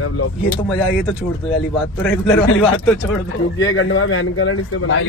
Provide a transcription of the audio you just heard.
ये तो मजा, ये तो छोड़ दो वाली बात, तो रेगुलर वाली बात तो छोड़ दो। क्योंकि ये गंडवा बहन का इससे बना।